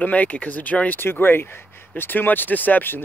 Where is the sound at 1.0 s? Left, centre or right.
Left.